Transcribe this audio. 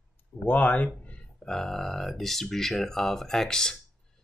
Y, distribution of X.